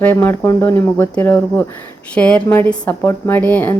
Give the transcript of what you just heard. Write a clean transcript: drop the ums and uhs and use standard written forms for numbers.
ಮಾಡಿಕೊಂಡು ನಿಮಗೆ ಗೊತ್ತಿರೋರ್ಗೂ ಶೇರ್ ಮಾಡಿ, ಸಪೋರ್ಟ್ ಮಾಡಿ.